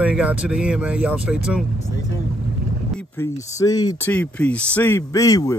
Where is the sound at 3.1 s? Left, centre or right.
Centre.